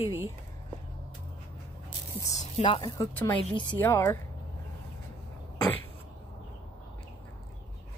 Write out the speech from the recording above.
TV. It's not hooked to my VCR.